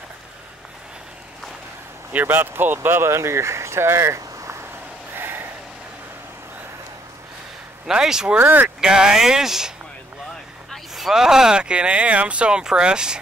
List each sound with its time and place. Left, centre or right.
2.1 s speech: right
5.1 s snort: right
7.8 s speech: centre
8.4 s speech: right
8.6 s speech: centre
10.7 s speech: centre